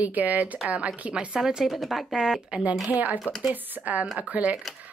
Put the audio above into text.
Good. I keep my sellotape at the back there. And then here I've got this acrylic